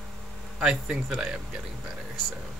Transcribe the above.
I think that I am getting better, so.